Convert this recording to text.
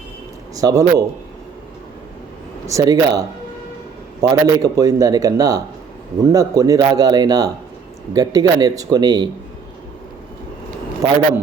సభలో సరిగా పాడలేకపోయిన దానికన్నా ఉన్న కొన్ని రాగాలైనా గట్టిగా నేర్చుకొని పాడడం.